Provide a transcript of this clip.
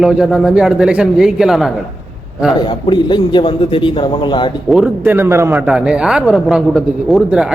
வச்சா தான் தம்பி அடுத்த எலெக்ஷன் ஜெயிக்கலாம் நாங்கள். அப்படி இல்லை, இங்க வந்து தெரியும் அவங்கள அடி ஒருத்தனும் வர மாட்டானே. யார் வர போறான் கூட்டத்துக்கு? ஒருத்தர்.